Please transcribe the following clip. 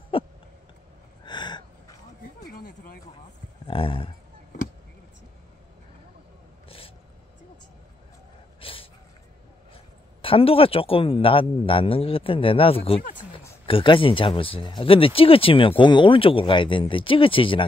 아, 계속 이러네, 드라이버가. 예. 왜 그렇지? 찍어치기. 탄도가 조금 낮는 것 같은데, 나도 그까지는 잘 못 쓰네. 근데 찍어치면 공이 오른쪽으로 가야 되는데, 찍어치진.